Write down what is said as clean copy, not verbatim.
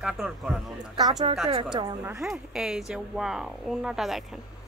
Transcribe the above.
কাটর করানো ওড়নাটা। কাটওয়ার্কের একটা ওড়না। হ্যাঁ, এই যে ওয়াও, ওড়নাটা দেখেন।